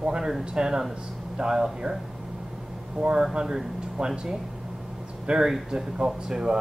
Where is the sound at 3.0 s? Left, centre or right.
Centre.